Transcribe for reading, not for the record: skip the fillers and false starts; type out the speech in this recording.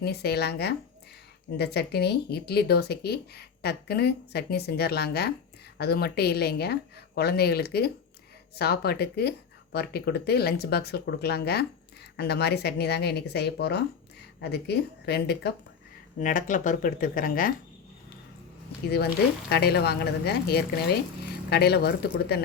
சட்னி செய்யலாங்க. இந்த சட்னி இட்லி தோசைக்கு டக்குன்னு சட்னி செஞ்சிடலாங்க. அது மட்டும் இல்லைங்க, குழந்தைகளுக்கு சாப்பாட்டுக்கு புரட்டி கொடுத்து லஞ்ச் பாக்ஸில் கொடுக்கலாங்க. அந்த மாதிரி சட்னி தாங்க இன்றைக்கி செய்ய போகிறோம். அதுக்கு 2 கப் நடக்கல பருப்பு எடுத்துருக்குறேங்க. இது வந்து கடையில் வாங்கினதுங்க. ஏற்கனவே கடையில் வறுத்து கொடுத்த.